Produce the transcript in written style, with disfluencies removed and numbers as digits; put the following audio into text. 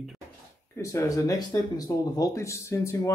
Okay, so as the next step, install the voltage sensing wire.